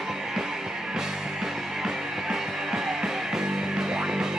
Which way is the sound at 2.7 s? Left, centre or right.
Centre.